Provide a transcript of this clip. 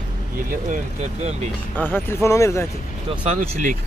Yili 14 15. Aha, telefon nomeringizni ayting. 93lik.